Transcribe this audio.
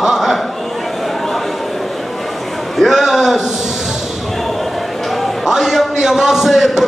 है। यस, आइए अपनी आवाज से।